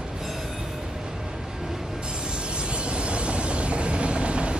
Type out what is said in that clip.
(no speech)